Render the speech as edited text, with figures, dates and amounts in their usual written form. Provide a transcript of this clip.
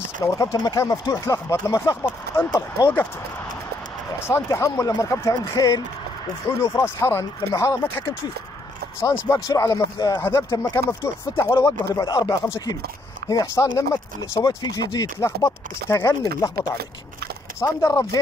لو ركبته بمكان مفتوح تلخبط، لما تلخبط انطلق ما وقفته. حصان تحمل لما ركبته عند خيل وفحوله في راس حرن، لما حرن ما تحكمت فيه. حصان سباق سرعة لما هذبته بمكان مفتوح فتح ولا وقف بعد 4 5 كيلو. هنا حصان لما سويت فيه شيء جديد تلخبط، استغل اللخبطة عليك. حصان مدرب زين.